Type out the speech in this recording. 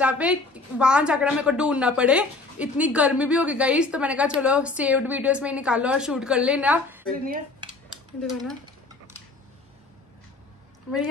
पे वहां जाकर मेरे को ढूंढना पड़े, इतनी गर्मी भी होगी गाइस, तो मैंने कहा चलो सेव्ड वीडियोस में ही निकालो और शूट कर लेना। देखो ना मेरी।